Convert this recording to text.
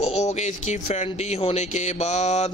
Okay, इसकी फैंटी होने के बाद।